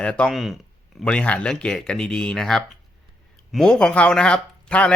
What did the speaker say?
จะต้องบริหารเรื่องเกจกันดีๆนะครับ move ของเขานะครับท่าแรก